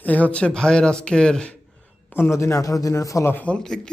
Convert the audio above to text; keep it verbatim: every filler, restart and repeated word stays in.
এই হচ্ছে ভাইয়ের আজকের পনেরো দিন আঠারো দিনের ফলাফল। দেখতে।